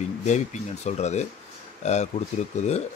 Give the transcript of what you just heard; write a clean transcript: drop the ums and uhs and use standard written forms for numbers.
Baby பிங்க்னு சொல்கிறது கொடுத்துருக்குது.